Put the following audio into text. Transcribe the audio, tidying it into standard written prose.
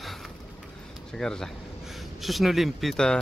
شو كنرجع شنو ليمبيتا.